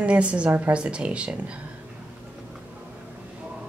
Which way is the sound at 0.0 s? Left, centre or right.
Centre.